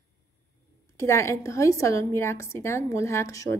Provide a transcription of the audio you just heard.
که در انتهای سالن می‌رقصیدند ملحق شد.